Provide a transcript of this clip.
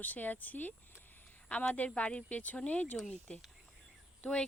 বসে আছি আমাদের বাড়ির পেছনে জমিতে। তো।